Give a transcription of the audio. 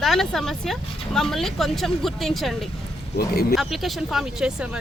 ప్రధాన సమస్య, మమ్మల్ని కొంచెం గుర్తించండి. Application form ఇచ్చేసామండి.